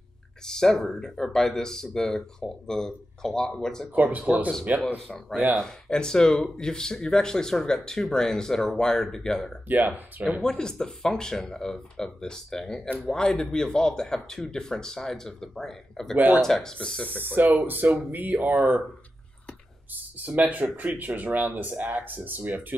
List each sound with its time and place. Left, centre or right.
0.5 s speech: centre
3.9 s speech: right
5.6 s speech: centre
9.7 s speech: right
10.6 s speech: centre
16.7 s speech: left
17.2 s speech: right
19.9 s speech: right